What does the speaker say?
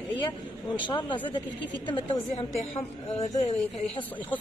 وان شاء الله زاد كيف كيف يتم التوزيع نتاعهم، يخص.